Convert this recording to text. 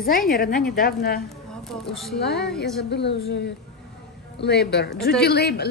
Дизайнер, она недавно ушла, я забыла уже. Лейбер. Джуди.